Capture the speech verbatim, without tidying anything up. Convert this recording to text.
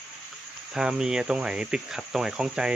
ถ้ามีตรงไหนติดขัดตรงไหนข้องใจ